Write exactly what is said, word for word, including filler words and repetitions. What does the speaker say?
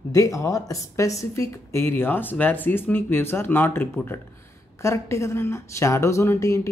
They are specific areas where seismic waves are not reported. కరెక్టే కదా నాన్న. Shadow zone అంటే ఏంటి?